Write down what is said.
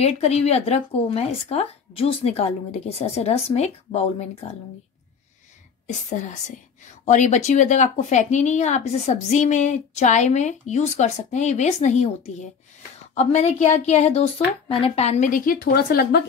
Great करी हुई अदरक को मैं इसका जूस निकाल लूंगी। देखिए इस तरह से रस में एक बाउल में निकाल लूंगी इस तरह से। और ये बची हुई अदरक आपको फेंकनी नहीं है, आप इसे सब्जी में, चाय में यूज़ कर सकते हैं, ये वेस्ट नहीं होती है। अब मैंने क्या किया है दोस्तों, मैंने पैन में देखिए थोड़ा सा लगभग